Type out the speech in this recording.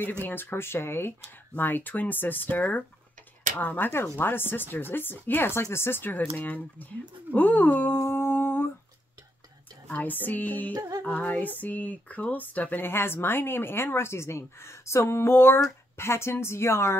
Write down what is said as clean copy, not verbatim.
Creative Hands Crochet, my twin sister. I've got a lot of sisters. It's, yeah, it's like the sisterhood, man. Ooh. I see cool stuff. And it has my name and Rusty's name. So more Patons yarn.